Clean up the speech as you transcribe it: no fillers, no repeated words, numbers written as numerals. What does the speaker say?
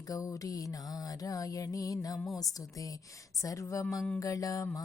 గౌరీ నారాయణీ నమోస్తుతే. సర్వమంగళ.